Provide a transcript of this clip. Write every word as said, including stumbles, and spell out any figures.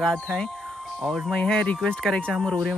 है। और मैं यह रिक्वेस्ट करे चाहूँ रोरे।